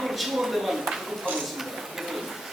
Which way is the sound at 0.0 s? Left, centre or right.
Centre.